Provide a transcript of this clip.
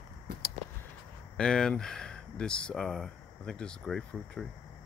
And this, I think this is a grapefruit tree.